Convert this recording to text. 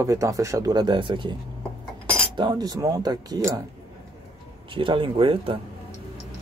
Aproveitar uma fechadura dessa aqui. Então desmonta aqui, ó. Tira a lingueta.